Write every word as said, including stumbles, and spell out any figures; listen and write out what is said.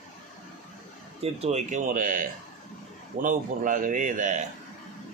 தீர்த்து வைக்கும் ஒரு உணவுப் பொருளாகவே இதை.